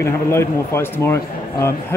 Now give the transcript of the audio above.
Going to have a load more fights tomorrow.